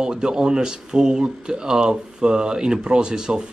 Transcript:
The owner's fault of in the process of